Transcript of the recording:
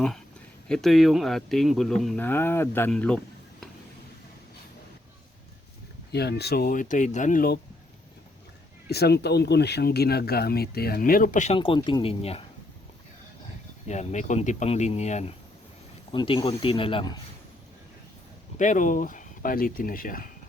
Ito yung ating gulong na Dunlop. Yan, so ito ay Dunlop. Isang taon ko na siyang ginagamit. Ayan, meron pa siyang konting linya. Yan, may konti pang linya yan. Konting-konti na lang. Pero palitin na siya.